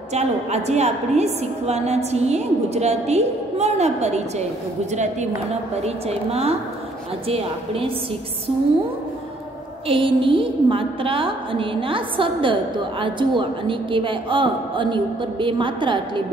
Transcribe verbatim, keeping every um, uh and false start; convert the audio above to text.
ચાલો, આજે આપણે શીખવાના છીએ ગુજરાતી વર્ણ પરિચય. તો ગુજરાતી વર્ણ પરિચયમાં આજે આપણે શીખશું એની માત્રા અને એના શબ્દ. તો આ જુઓ, આને કહેવાય અ, અની ઉપર બે માત્રા એટલે.